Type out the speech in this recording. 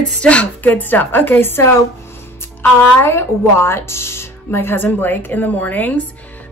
Good stuff, good stuff. Okay, so I watch my cousin Blake in the mornings.